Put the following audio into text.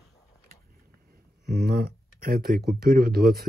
На этой купюре в 20.